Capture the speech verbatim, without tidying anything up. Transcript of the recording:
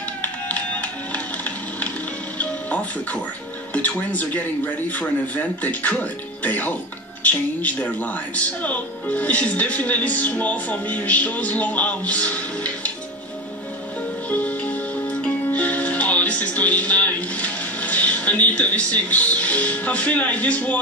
Off the court, the twins are getting ready for an event that could, they hope, change their lives. Hello. This is definitely small for me with those long arms. Oh, this is twenty-nine. I need thirty-six. I feel like this was.